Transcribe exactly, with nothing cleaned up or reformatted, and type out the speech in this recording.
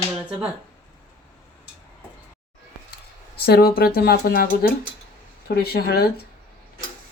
तांदळाचा भात. सर्वप्रथम आपण अगोदर थोडीशी हळद.